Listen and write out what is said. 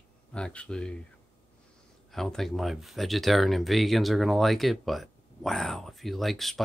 Actually, I don't think my vegetarian and vegans are going to like it, but wow, if you like spice.